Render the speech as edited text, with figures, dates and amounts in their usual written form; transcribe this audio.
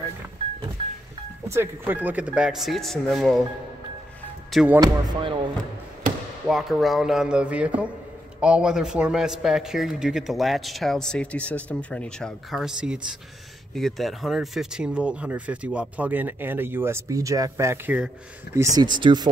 We'll take a quick look at the back seats and then we'll do one more final walk around on the vehicle. All-weather floor mats back here. You do get the latch child safety system for any child car seats. You get that 115 volt, 150 watt plug-in and a USB jack back here. These seats do fold.